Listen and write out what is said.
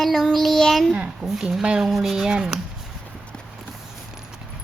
โรงเรียน กุ้งกิ่งไปโรงเรียน